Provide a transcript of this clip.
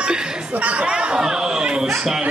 Oh, Skyler.